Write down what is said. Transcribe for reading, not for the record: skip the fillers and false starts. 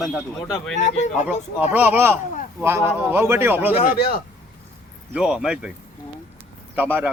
બંધ થતું. મોટા ભાઈને કે. આપણો આપણો આપણો વહુ બેટી, આપણો તમે જો મહેશભાઈ, તમારે.